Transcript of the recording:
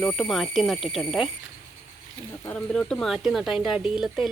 മാറ്റി നട്ടിട്ടുണ്ട്. പറമ്പിലോട്ട് മാറ്റി നട്ട് അതിന്റെ അടിയിലത്തെ.